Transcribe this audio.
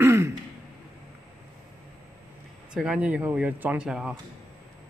吹干净以后，我又装起来了哈。